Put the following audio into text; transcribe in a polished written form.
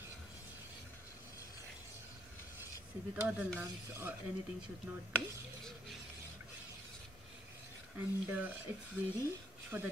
See, without the lumps or anything should not be. And it's very for the